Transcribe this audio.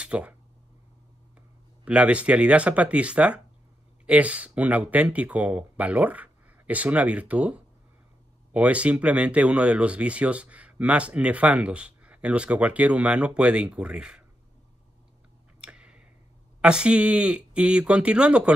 Esto, la bestialidad zapatista es un auténtico valor, es una virtud o es simplemente uno de los vicios más nefandos en los que cualquier humano puede incurrir. Así, y continuando con